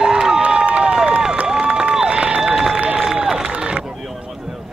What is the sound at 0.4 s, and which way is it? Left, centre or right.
Crowd, right.